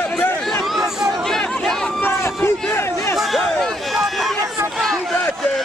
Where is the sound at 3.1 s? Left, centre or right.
Centre.